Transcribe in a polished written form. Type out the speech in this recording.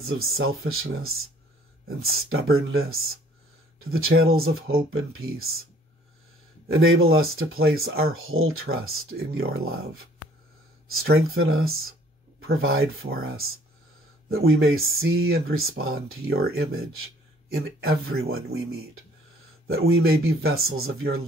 Of selfishness and stubbornness to the channels of hope and peace. Enable us to place our whole trust in your love. Strengthen us, provide for us, that we may see and respond to your image in everyone we meet, that we may be vessels of your